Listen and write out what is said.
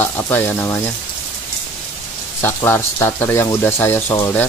Apa ya namanya, saklar starter yang udah saya solder.